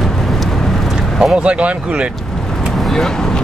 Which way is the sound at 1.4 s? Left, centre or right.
Right.